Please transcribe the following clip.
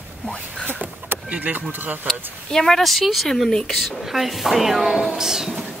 Mooi. Dit licht moet toch echt uit? Ja, maar dan zien ze helemaal niks. Hij filmt.